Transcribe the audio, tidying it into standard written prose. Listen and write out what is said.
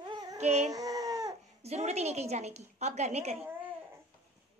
कि ज़रूरत ही नहीं कहीं जाने की, आप घर में करें।